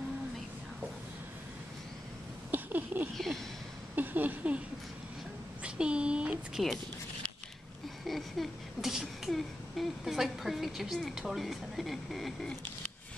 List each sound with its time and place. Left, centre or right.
2.5 s a sound: right
5.6 s a woman's voice: centre
6.5 s speech: centre
8.0 s speech: centre